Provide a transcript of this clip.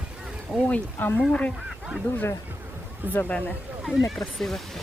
Ой, а море дуже зелене і некрасиве.